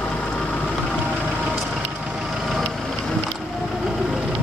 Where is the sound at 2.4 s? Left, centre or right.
Centre.